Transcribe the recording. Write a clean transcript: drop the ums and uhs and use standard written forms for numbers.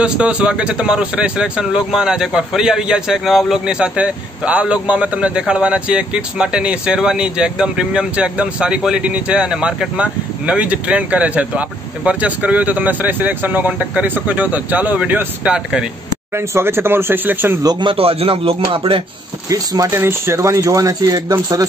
દોસ્તો, સ્વાગત છે તમારું શ્રેય સિલેક્શન બ્લોગમાં. આજે એકવાર ફરી આવી ગયા છે એક નવા બ્લોગની સાથે. તો આ બ્લોગમાં અમે તમને દેખાડવાના છીએ કિડ્સ માટેની શેરવાની, જે એકદમ પ્રીમિયમ છે, એકદમ સારી ક્વોલિટીની છે અને માર્કેટમાં નવી જ ટ્રેન્ડ કરે છે. તો આપણે પરચેસ કરવી હોય તો તમે શ્રેય સિલેક્શનનો કોન્ટેક્ટ કરી શકો છો. તો ચાલો, વિડીયો સ્ટાર્ટ કરી. ફ્રેન્ડ, સ્વાગત છે તમારું શ્રેય સિલેક્શન બ્લોગમાં. તો આજના બ્લોગમાં આપણે કિડ્સ માટેની શેરવાની જોવાના છીએ, એકદમ સરસ.